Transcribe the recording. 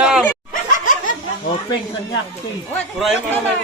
Oh, ping, kanyak, ping.